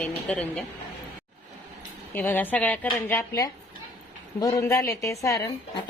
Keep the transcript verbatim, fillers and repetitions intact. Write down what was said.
मी करंजा. हे बघा, सगळ्या करंजा आपल्या भरून झाले ते सारण. आता.